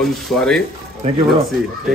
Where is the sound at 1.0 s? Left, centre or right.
Right.